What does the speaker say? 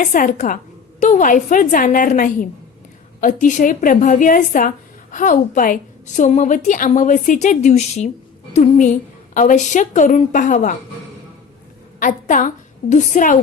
सारखा तो वायफळ जाणार नाही. अतिशय प्रभावी असा हा उपाय सोमवती अमावस्येच्या दिवशी तुम्ही अवश्य करून पाहावा. आता दुसरा.